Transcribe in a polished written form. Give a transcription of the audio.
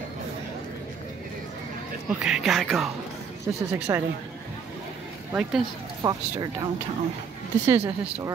Okay, gotta go. This is exciting. Like this? Foster downtown. This is a historic.